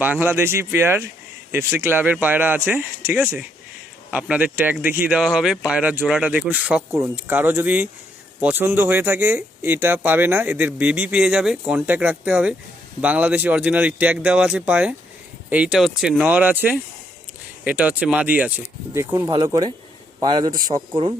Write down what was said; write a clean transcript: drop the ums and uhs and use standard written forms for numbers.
Bangladeshi pair FC ক্লাবের পায়রা আছে, ঠিক আছে। আপনাদের ট্যাগ দেখিয়ে দেওয়া হবে। পায়রার জোড়াটা দেখুন, শখ করুন। কারো যদি পছন্দ হয়ে থাকে এটা পাবে না, এদের বেবি পেয়ে যাবে, কন্ট্যাক্ট রাখতে হবে। বাংলাদেশি অরিজিনালি ট্যাগ দেওয়া আছে পায়ে। এইটা হচ্ছে নর আছে, এটা হচ্ছে মাদি আছে। দেখুন ভালো করে পায়রা দুটো শখ করুন।